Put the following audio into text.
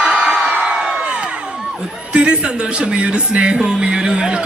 ഒത്തിരി സന്തോഷം ഈ ഒരു സ്നേഹവും ഈ ഒരു welcome.